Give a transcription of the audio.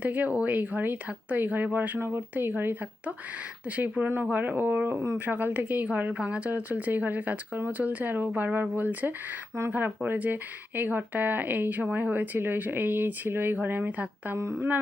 থেকে ও এই ঘরেই থাকতো, এই ঘরে পড়াশোনা করতো, এই ঘরেই থাকতো। তো সেই পুরনো ঘর ও সকাল থেকে এই ঘর ভাঙাচোরা চলছে, এই ঘরের কাজকর্ম চলছে। আর ও বারবার বলছে মন খারাপ করে যে এই ঘরটা এই সময় হয়েছিল, এই এই ছিল, এই ঘরে আমি থাকতাম। না।